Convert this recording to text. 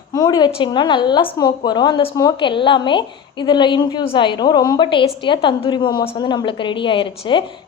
மூடி வச்சிங்கன்னா நல்லா ஸ்மோக் வரும். அந்த ஸ்மோக் எல்லாமே இதில் இன்ஃப்யூஸ் ஆயிரும். ரொம்ப டேஸ்டியாக தந்தூரி மோமோஸ் வந்து நம்மளுக்கு ரெடி ஆயிருச்சு.